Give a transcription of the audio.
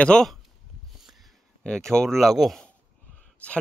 그래서 겨울을 나고.